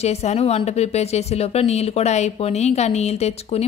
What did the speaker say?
చేశాను. వంట ప్రిపేర్ చేసే లోపల నీళ్ళు కూడా అయిపోయి ఇంకా నీళ్ళు తెచ్చుకుని.